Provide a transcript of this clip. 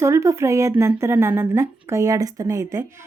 ಸ್ವಲ್ಪ ಫ್ರೈ ಆದ ನಂತರ ನಾನು ಅದನ್ನು ಕೈ ಆಡಿಸ್ತಾನೆ ಇದ್ದೆ.